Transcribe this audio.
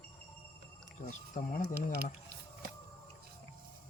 சுத்தமான தெலுங்கானா.